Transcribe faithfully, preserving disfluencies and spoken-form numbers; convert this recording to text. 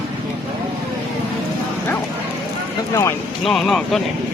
เอ้า นักหน่อยน้องน้องต้นเนี่ย